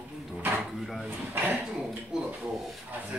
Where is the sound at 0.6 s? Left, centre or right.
Centre.